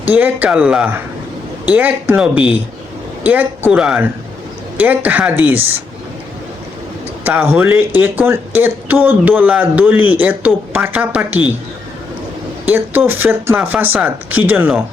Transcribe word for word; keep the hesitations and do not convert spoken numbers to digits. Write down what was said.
এক আল্লাহ, এক নবী, এক কোরআন, এক হাদিস। তাহলে এখন এত দলাদলি, এত পাটাপাটি, এত ফেতনা ফাসাদ কি জন্য?